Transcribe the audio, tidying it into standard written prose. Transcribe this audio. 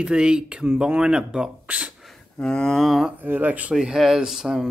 EVCombiner box. It actually has some